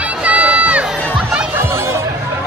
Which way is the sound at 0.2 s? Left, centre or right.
Centre.